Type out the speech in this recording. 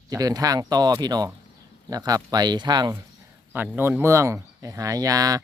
จะเดินทางต่อพี่น้อง นะครับ ไปทาง บ้านโนนเมืองไปหายา